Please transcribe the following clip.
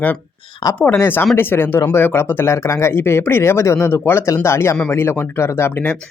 அப்போ உடனே சாமுண்டேஸ்வரி வந்து ரொம்பவே குழப்பத்தில் இருக்கிறாங்க. இப்போ எப்படி ரேவதி வந்து அந்த கோலத்திலேருந்து அழியாமல் வெளியில் கொண்டுட்டு வருது அப்படின்னு.